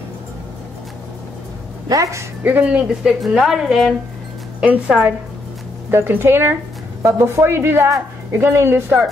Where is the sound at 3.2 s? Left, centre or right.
Centre.